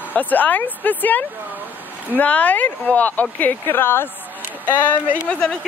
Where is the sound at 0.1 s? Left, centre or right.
Left.